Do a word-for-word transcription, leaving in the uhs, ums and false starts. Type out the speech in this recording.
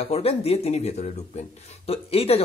করবেন, দিয়ে তিনি ভেতরে ঢুকবেন। তো এইটা।